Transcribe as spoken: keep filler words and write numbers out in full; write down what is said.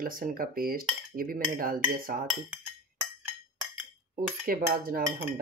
लहसुन का पेस्ट, ये भी मैंने डाल दिया साथ ही। उसके बाद जनाब हम।